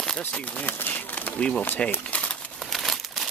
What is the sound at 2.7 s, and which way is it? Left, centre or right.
Crumpling, centre.